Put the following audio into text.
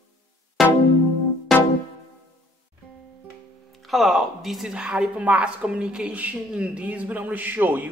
Hello, this is Harry from Mass Communication. In this video, I'm going to show you